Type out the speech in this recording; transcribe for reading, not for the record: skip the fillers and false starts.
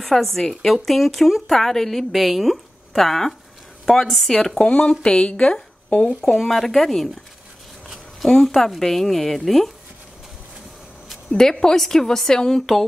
Fazer, eu tenho que untar ele bem, tá? Pode ser com manteiga ou com margarina. Unta bem ele. Depois que você untou